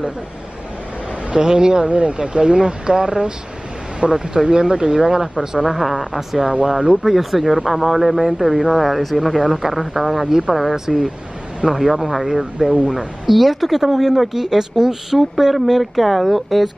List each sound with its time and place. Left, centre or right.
1.3 s speech: right
1.9 s speech: right
2.3 s speech: right
4.0 s speech: right
4.5 s speech: right
5.8 s speech: centre
6.7 s speech: right
7.0 s speech: centre
10.2 s speech: right
10.5 s speech: centre
11.9 s speech: centre
15.5 s speech: centre